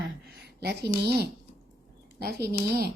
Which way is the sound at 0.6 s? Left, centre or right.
Right.